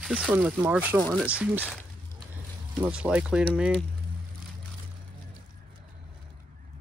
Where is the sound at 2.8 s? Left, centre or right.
Centre.